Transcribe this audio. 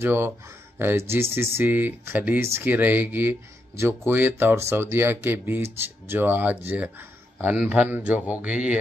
जो GCC खलीज की रहेगी, जो कुवैत और सऊदीया के बीच जो आज अनबन जो हो गई है।